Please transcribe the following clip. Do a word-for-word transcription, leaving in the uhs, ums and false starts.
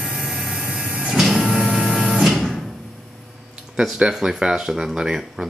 That's definitely faster than letting it run.